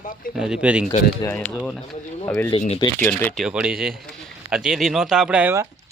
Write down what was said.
Repairing કરે છે અહીંયા, જુઓ ને, આ વેલ્ડિંગની પેટીઓ ને પેટીઓ પડી છે. આ તે દી નહોતા આપણે આવ્યા.